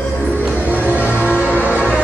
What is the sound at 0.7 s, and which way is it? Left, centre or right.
Music, right.